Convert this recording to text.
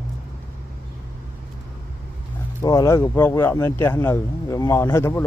ព្រោះឥឡូវកប្រុកវាអត់មានផ្ទះនៅវាមកនៅតែ។